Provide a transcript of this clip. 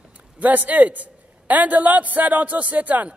Verse 8. And the Lord said unto Satan,